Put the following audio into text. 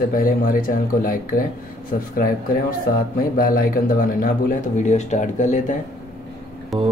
से पहले हमारे चैनल को लाइक करें, सब्सक्राइब करें और साथ में ही बेल आइकन दबाना ना भूलें। तो वीडियो स्टार्ट कर लेते हैं। तो।